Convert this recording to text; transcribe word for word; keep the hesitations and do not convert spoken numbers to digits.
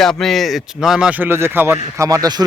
আপনি নয় মাস হলো যে খাবার খামারটা শুরু।